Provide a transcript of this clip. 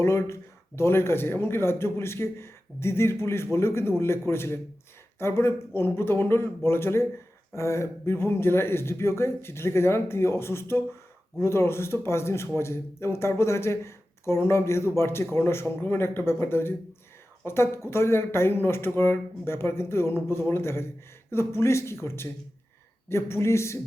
দলের কাছে, এমনকি রাজ্য পুলিশকে দিদির পুলিশ বলেও কিন্তু উল্লেখ করেছিলেন। তারপরে অনুব্রত মণ্ডল বলা চলে বীরভূম জেলার এসডিপিওকে চিঠি লিখে জানান তিনি অসুস্থ, গুরুতর অসুস্থ, 5 দিন সময় চেয়েছেন। এবং তারপর দেখা যাচ্ছে করোনা যেহেতু বাড়ছে, করোনা সংক্রমণের একটা ব্যাপার দেখা যাচ্ছে, অর্থাৎ কোথাও যদি একটা টাইম নষ্ট করার ব্যাপার কিন্তু অনুব্রত মণ্ডল দেখা যায়। কিন্তু পুলিশ কী করছে? যে পুলিশ।